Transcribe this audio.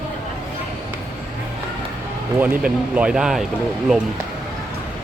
โอ้อันนี้เป็นลอยได้เป็นลม